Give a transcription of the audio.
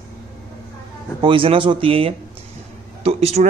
Poisonous होती है ये। तो स्टूडेंट।